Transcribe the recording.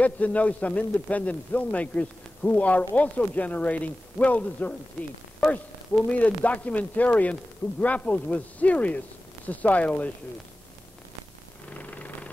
Get to know some independent filmmakers who are also generating well-deserved heat. First, we'll meet a documentarian who grapples with serious societal issues.